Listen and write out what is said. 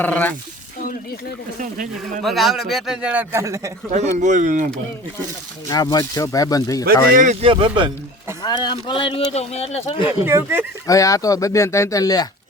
મગ આપણે બે ત્રણ જણા કાલે. આ મજ છે ભાઈ બંધ થઈ ગઈ ખાવાની. બધી એવી છે ભાઈબંધ. મારે આમ પલાળ્યું હોય તો મેં એટલે સરળ. હવે આ તો બે બે ત્રણ ત્રણ લે.